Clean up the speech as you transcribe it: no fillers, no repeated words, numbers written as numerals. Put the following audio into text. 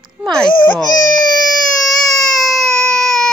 Michael.